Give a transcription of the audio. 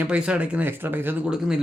പൈസ അടയ്ക്കുന്നത്, എക്സ്ട്രാ പൈസ ഒന്നും കൊടുക്കുന്നില്ല.